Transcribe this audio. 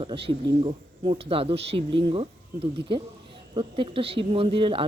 শিবলিঙ্গ, মোট দ্বাদশ শিবলিঙ্গ দুদিকে। প্রত্যেকটা শিব মন্দিরের।